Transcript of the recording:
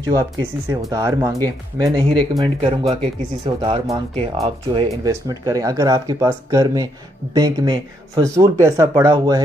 जो आप किसी से उधार मांगें। मैं नहीं रिकमेंड करूंगा कि किसी से उधार मांग के आप जो है इन्वेस्टमेंट करें। अगर आपके पास घर में, बैंक में फजूल पैसा पड़ा हुआ है।